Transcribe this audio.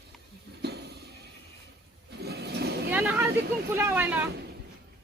या ना हळदी कुंकू लावायला.